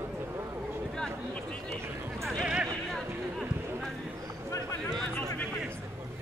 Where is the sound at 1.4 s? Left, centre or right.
Centre.